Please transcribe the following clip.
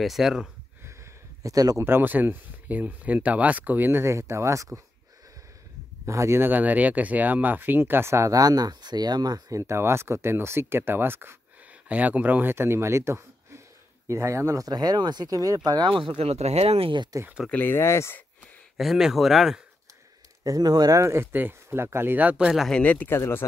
Becerro. Este lo compramos en Tabasco, viene desde Tabasco. Ajá, de una ganadería que se llama Finca Sadana, se llama en Tabasco, Tenosique, Tabasco. Allá compramos este animalito. Y de allá nos los trajeron, así que mire, pagamos porque lo trajeran y porque la idea es mejorar la calidad, pues la genética de los